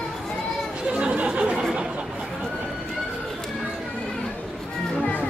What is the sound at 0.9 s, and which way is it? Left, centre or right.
Chatter, right.